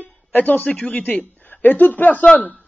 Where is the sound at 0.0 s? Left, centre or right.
Left.